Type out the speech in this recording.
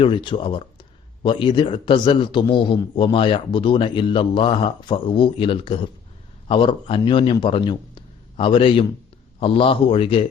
കൈയൊഴിച്ചു അവർ. വ ഇദ് ഇഅ്തസൽതുമൂഹും വമാ യഅ്ബുദൂന ഇല്ലല്ലാഹ ഫഅ്വൂ ഇലൽ കഹ്ഫ്. അവർ അന്യോന്യം പറഞ്ഞു, അവരെയും അള്ളാഹു ഒഴികെ.